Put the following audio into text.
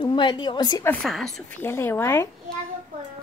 Nu må jeg lige over og se, hvad far og Sofia laver, ikke? Jeg vil prøve.